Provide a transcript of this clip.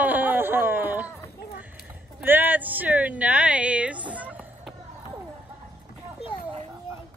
Oh, that's sure nice.